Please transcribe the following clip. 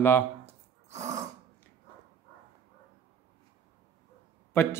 25।